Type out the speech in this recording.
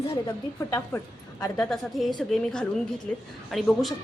झालेत अगदी फटाफट. अर्धा तासात हे सगळे मी घालून घेतलेत आणि बघू शकता.